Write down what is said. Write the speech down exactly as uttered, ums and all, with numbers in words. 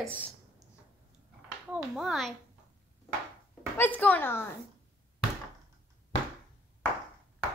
Oh my. What's going on?